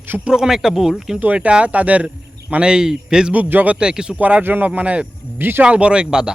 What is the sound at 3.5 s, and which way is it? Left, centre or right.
Speech, right.